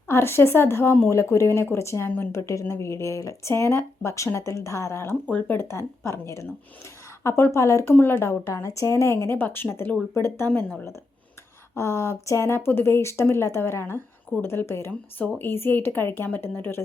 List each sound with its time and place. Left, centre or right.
0.1 s speech: left
2.0 s speech: left
2.3 s speech: left
5.2 s speech: left
5.5 s speech: left
7.9 s speech: left
11.7 s speech: left